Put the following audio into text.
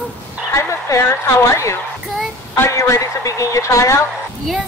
Hi, Miss Paris. How are you? Good. Are you ready to begin your tryout? Yes.